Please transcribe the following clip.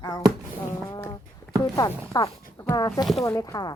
เอา อ๋อคือตัดมาเซ็ตตัวในถาด